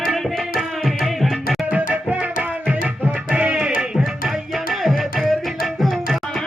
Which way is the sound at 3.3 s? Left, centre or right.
Right.